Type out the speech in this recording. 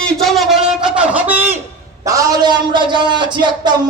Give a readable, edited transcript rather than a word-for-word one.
জনগণের কথা ভাবি, তাহলে আমরা যারা আছি একটা।